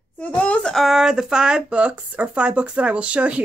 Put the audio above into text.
So those are the 5 books, or 5 books that I will show you.